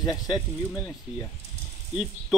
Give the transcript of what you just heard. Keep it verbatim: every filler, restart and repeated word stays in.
dezessete mil melancia. E